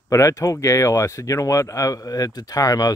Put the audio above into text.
But I told Gail, I said, you know what? At the time, I was